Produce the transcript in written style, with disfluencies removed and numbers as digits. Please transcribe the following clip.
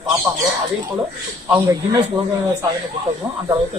பார்ப்பாங்களோ அதே போல் அவங்க கின்னஸ் உலக சாதனை புத்தகமும் அந்த அளவுக்கு.